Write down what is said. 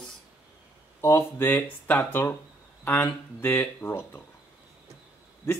Of the stator and the rotor. This